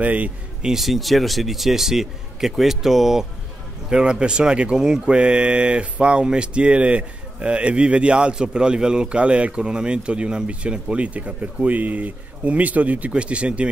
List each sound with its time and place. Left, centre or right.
0.0 s speech: right
0.6 s speech: centre
3.9 s speech: centre